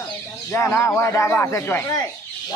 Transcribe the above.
જા ના હોય ડાબા હાથે ચોય.